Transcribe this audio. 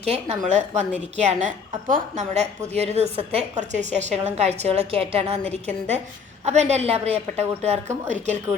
നമ്മൾ വന്നിരിക്കുകയാണ്. അപ്പോൾ നമ്മുടെ പുതിയൊരു ദിവസത്തെ കുറച്ച് വിശേഷങ്ങളും കാഴ്ചകളൊക്കെ ആയിട്ടാണ് വന്നിരിക്കുന്നത്. അപ്പോൾ എന്റെ എല്ലാ പ്രിയപ്പെട്ട കൂട്ടുകാർക്കും ഒരിക്കൽ കൂടി.